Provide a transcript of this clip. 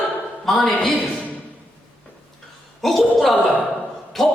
Manevidir. Hukuk kuralları.